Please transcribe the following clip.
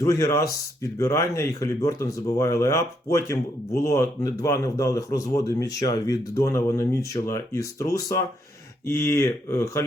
Другий раз підбирання, і Халібертон забиває леап. Потім було два невдалих розводи м'яча від Донована Мітчелла і Струса. І